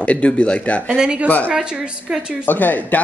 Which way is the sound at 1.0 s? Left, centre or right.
Centre.